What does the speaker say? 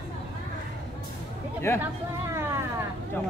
Yeah.